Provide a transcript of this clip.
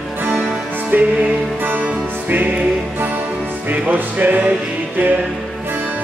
Spí, spí, spí božské dítě.